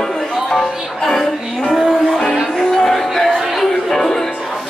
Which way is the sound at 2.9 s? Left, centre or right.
Centre.